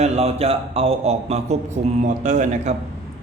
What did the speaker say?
เราจะเอาออกมาควบคุมมอเตอร์นะครับ